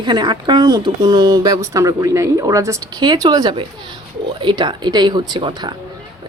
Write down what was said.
এখানে আটকানোর মতো কোনো ব্যবস্থা আমরা করি নাই, ওরা জাস্ট খেয়ে চলে যাবে, এটাই হচ্ছে কথা।